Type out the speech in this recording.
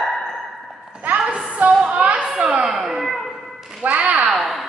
That was so awesome. Wow.